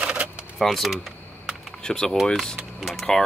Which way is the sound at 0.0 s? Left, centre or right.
Right.